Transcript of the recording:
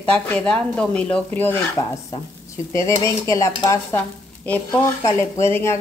Está quedando mi locrio de pasa. Si ustedes ven que la pasa es poca, le pueden